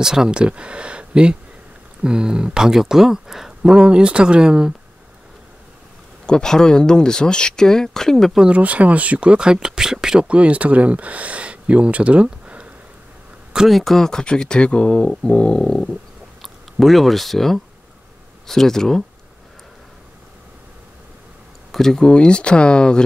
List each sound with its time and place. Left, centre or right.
0.0 s speech: centre
0.4 s speech: right
6.2 s speech: centre
8.5 s speech: right
13.7 s speech: centre
16.3 s speech: centre
21.7 s speech: centre